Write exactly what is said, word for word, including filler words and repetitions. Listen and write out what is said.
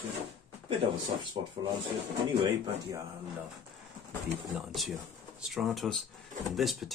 Bit of a soft spot for Lancia anyway, but yeah, I love the Lancia Stratos. And this particular